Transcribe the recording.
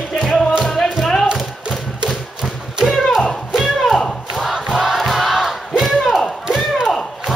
给我，大家一起来哦！Hero, Hero, Hero, Hero。